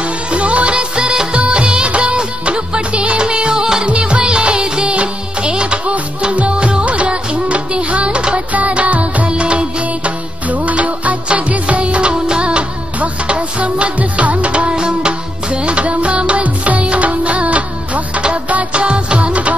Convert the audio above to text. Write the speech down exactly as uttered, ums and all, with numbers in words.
نور سره تورېږم نو پټې مې اور نیولی دی. ای پښتونه وروره امتحان پتا راغلی دی. لویو اچکزیو نه وخت صمد خان غواړم، زه د محمد زیو نه وخت باچا خان.